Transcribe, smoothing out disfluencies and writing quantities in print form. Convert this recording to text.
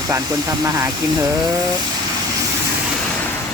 สารคนทำมาหากินเถอะ